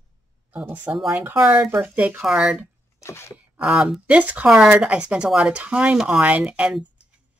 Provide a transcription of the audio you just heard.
A little slimline card, birthday card. This card I spent a lot of time on, and